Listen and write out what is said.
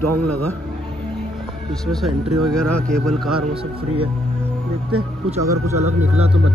Long लगा। इसमें से एंट्री वगैरह, केबल कार वो सब फ्री है। देखते हैं कुछ अगर कुछ अलग निकला तो।